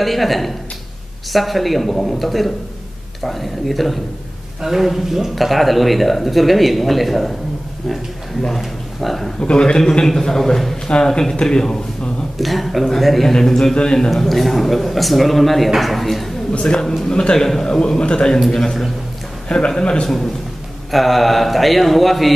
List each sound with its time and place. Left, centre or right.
0.0 s speech: centre
8.5 s speech: centre
9.4 s a man's voice: left
10.9 s a man's voice: left
12.4 s a man's voice: centre
17.7 s a man's voice: left
18.5 s a man's voice: centre
19.8 s a man's voice: left
20.9 s speech: centre